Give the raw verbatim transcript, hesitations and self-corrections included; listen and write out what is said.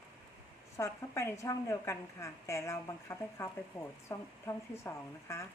สอดเข้าไปในช่องเดียวกันค่ะ แต่เราบังคับให้เขาไปโผล่ช่องช่องที่สองนะคะ